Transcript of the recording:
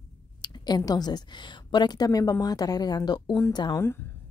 Entonces, por aquí también vamos a estar agregando un down.